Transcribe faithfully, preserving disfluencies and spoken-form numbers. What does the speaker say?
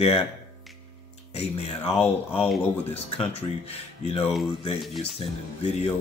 That. Amen. All, all over this country, you know, that you're sending videos.